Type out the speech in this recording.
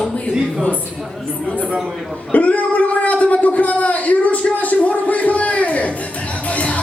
Люблю тебе, моя кохана. Люблю моя тебе кохана! І ручки ваші вгору, поїхали!